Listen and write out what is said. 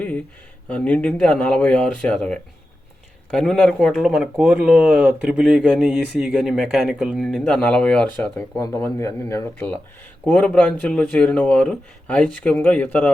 నిండింది ఆ 46%. కన్వీనర్ కోటలో మన కోర్లో త్రిబుల్ ఈ కానీ ఈసీఈ కానీ మెకానికల్ నిండింది ఆ 46%. కొంతమంది అన్ని నిండట్ల. కోర్ బ్రాంచుల్లో చేరిన వారు ఐచ్ఛికంగా ఇతర.